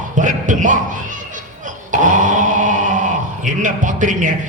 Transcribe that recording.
வரட்டுமா? என்ன பாக்குறீங்க?